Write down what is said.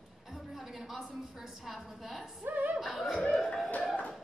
I hope you're having an awesome first half with us.